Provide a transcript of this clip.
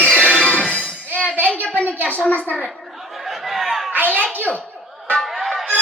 ಏ ಬೆಂಕಿ ಪನ್ನಿ ಕೆಲಸ master, I like you.